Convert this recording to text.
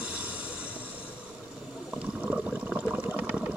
(no speech)